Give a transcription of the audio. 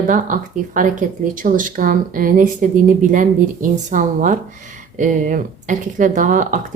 Da aktif, hareketli, çalışkan, ne istediğini bilen bir insan var. Erkekler daha aktif.